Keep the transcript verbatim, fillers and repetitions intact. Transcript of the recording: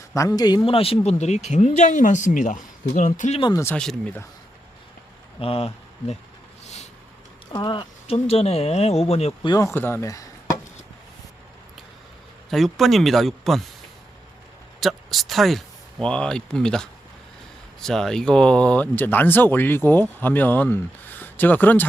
난계 입문하신 분들이 굉장히 많습니다. 그거는 틀림없는 사실입니다. 아, 네. 아, 좀 전에 오 번이었고요. 그 다음에 자, 육 번입니다. 육 번. 자, 스타일. 와, 이쁩니다. 자, 이거 이제 난석 올리고 하면 제가 그런